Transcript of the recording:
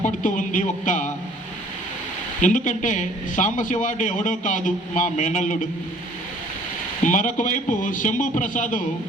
పడుతూ ఉంది ఒక్క, ఎందుకంటే సాంబశివాడు ఎవడో కాదు, మా మేనల్లుడు. మరొక వైపు శంభు ప్రసాద్.